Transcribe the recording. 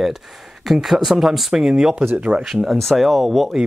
Can sometimes swing in the opposite direction and say, oh, what